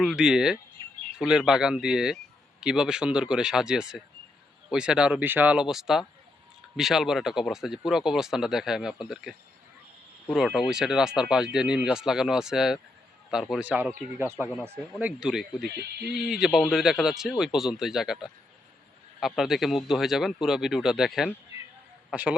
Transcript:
ফুল দিয়ে, ফুলের বাগান দিয়ে কিভাবে সুন্দর করে সাজিয়েছে। ওই সাইডে আরো বিশাল অবস্থা, বিশাল বড় একটা কবরস্থান। যে পুরো কবরস্থানটা দেখাই আমি আপনাদেরকে পুরোটা। ওই সাইডে রাস্তার পাশ দিয়ে নিম গাছ লাগানো আছে, তারপরে হচ্ছে আরো কি কি গাছ লাগানো আছে অনেক দূরে ওদিকে। এই যে বাউন্ডারি দেখা যাচ্ছে ওই পর্যন্ত এই জায়গাটা। আপনারা দেখে মুগ্ধ হয়ে যাবেন, পুরো ভিডিওটা দেখেন। আসলে।